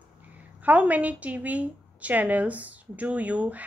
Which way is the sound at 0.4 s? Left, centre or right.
Centre.